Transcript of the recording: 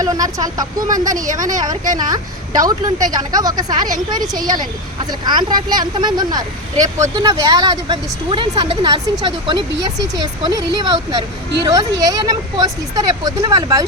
ఉన్నారు, చాలా తక్కువ మంది అని ఏమైనా ఎవరికైనా డౌట్లు ఉంటే కనుక ఒకసారి ఎంక్వైరీ చేయాలండి. అసలు కాంట్రాక్ట్లో ఎంతమంది ఉన్నారు? రేపు పొద్దున్న వేలాది మంది స్టూడెంట్స్ అన్నది నర్సింగ్ చదువుకొని బీఎస్సీ చేసుకొని రిలీవ్ అవుతున్నారు. ఈ రోజు ఏఎన్ఎం పోస్టులు ఇస్తే రేపు పొద్దున్న వాళ్ళ భవిష్యత్తు.